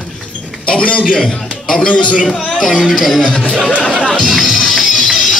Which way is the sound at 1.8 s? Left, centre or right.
Left.